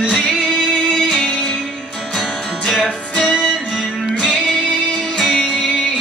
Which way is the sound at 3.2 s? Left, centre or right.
Left.